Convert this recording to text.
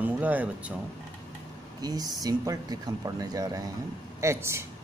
Formula है बच्चों कि सिंपल ट्रिक हम पढ़ने जा रहे हैं। एच।